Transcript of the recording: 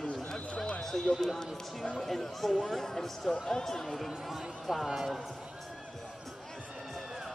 So you'll be on 2 and 4 and still alternating on 5.